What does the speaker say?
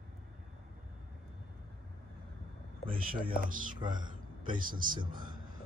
Make sure y'all subscribe. Basin Semi.